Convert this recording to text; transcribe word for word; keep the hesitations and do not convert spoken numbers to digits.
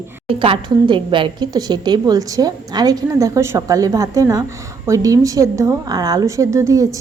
Cartoon দেখবে আর কি, তো সেটাই বলছে। আর এখানে দেখো সকালে ভাতে না ওই ডিম সেদ্ধ আর আলু সেদ্ধ দিয়েছি।